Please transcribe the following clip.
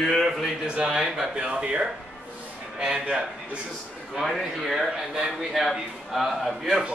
Beautifully designed by Bill here. And this is going in here, and then we have a beautiful